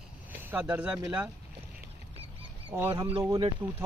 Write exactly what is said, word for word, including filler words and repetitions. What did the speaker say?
का दर्जा मिला और हम लोगों ने।